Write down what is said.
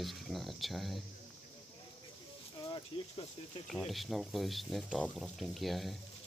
कितना अच्छा है। ट्रेडिशनल को इसने टॉप ग्राफ्टिंग किया है।